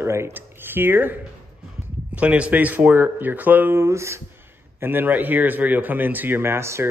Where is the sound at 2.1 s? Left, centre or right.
Centre.